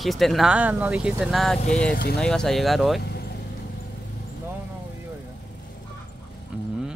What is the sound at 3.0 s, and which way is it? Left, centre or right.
Vehicle, left.